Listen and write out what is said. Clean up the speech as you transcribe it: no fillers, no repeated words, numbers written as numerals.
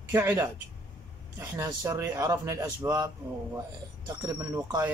كعلاج إحنا هسه عرفنا الأسباب وتقريبا الوقاية.